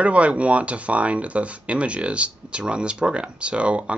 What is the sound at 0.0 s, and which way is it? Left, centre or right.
Speech, right.